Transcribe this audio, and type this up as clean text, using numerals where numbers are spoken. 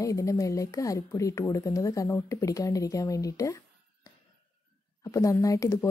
ഇതിന്റെ മുകളിലേക്ക് അരിപ്പൊടി ഇട്ട് കൊടുക്കുന്നത്, കാരണം ഒട്ടി പിടിക്കാണ്ടിരിക്കാൻ വേണ്ടിയിട്ട്. അപ്പോൾ നന്നായിട്ട് ഇതുപോലെ.